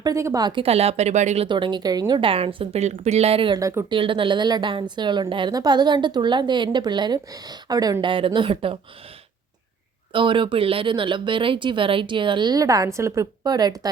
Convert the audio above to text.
അപ്പോഴത്തേക്ക് ബാക്കി കലാപരിപാടികൾ തുടങ്ങിക്കഴിഞ്ഞു. ഡാൻസ് പിള്ളേരുകളുടെ കുട്ടികളുടെ നല്ല നല്ല ഡാൻസുകളുണ്ടായിരുന്നു. അപ്പോൾ അത് കണ്ട് തുള്ളാൻ ദേ എന്റെ പിള്ളേരും അവിടെ ഉണ്ടായിരുന്നു കേട്ടോ. ഓരോ പിള്ളേരും നല്ല വെറൈറ്റി വെറൈറ്റി നല്ല ഡാൻസുകൾ പ്രിപ്പയർഡായിട്ട്.